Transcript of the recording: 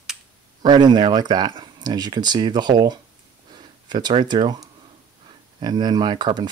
Right in there like that. As you can see, the hole fits right through. And then my carbon